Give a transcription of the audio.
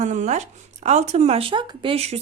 Hanımlar. Altın Başak 500.